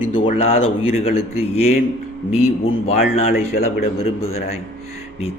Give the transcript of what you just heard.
புரிந்து கொள்ளாத உயிர்களுக்கு ஏன் நீ உன் வாழ்நாளை செலவிட விரும்புகிறாய்? நீ